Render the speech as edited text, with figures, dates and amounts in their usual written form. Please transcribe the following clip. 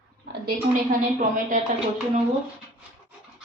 আর দেখুন এখানে টমেটোটা কষে নেবো।